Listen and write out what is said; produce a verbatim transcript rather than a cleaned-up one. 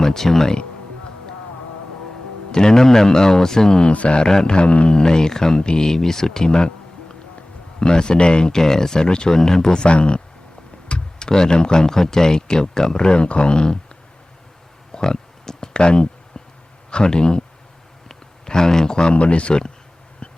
หวัดเชียงใหม่ จะได้น้อมนำเอาซึ่งสารธรรมในคัมภีร์วิสุทธิมรรค มาแสดงแก่สาธุชนท่านผู้ฟัง เพื่อทำความเข้าใจเกี่ยวกับเรื่องของ ความ การ เข้าถึง ทางแห่งความบริสุทธิ์